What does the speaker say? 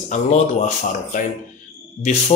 Unload waa faaruqayn. Before.